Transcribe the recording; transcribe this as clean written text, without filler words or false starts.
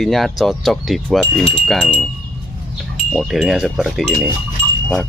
Cocok dibuat indukan. Modelnya seperti ini.